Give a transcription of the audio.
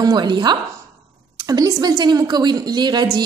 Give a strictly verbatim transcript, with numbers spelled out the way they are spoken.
عليها. بالنسبة لثاني مكون اللي غادي.